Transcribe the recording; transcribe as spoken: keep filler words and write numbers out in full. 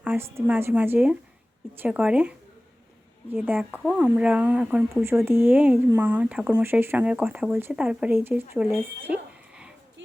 আসতে মাঝে মাঝে ইচ্ছে করে। যে দেখো আমরা এখন পুজো দিয়ে এই মা ঠাকুরমশাইয়ের সঙ্গে কথা বলছে, তারপরে এই যে চলে এসেছি।